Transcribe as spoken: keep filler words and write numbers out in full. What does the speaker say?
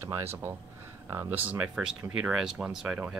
Customizable. Um, this is my first computerized one, so I don't have